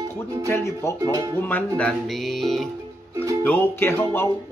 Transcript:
Couldn't tell you about more woman than me. Don't care how a